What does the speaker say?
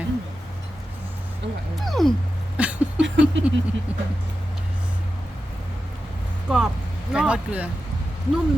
อร่อย กรอบ ไก่ทอดเกลือ นุ่ม